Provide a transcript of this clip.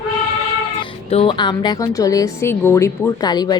তো আমরা এখন চলে এসেছি গৌরীপুর কালীবাড়ি।